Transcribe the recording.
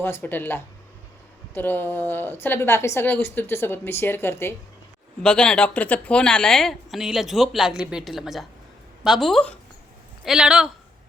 हॉस्पिटलला. तर चला, मी बाकी सगळ्या गोष्टी तुमच्यासोबत मी शेअर करते. बघा ना, डॉक्टरचा फोन आला आहे आणि हिला झोप लागली बेटीला माझ्या. बाबू, ए लाडो.